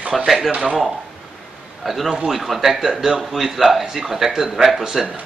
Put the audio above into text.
Contact them some more. I don't know who he contacted them with lah. Has he contacted the right person?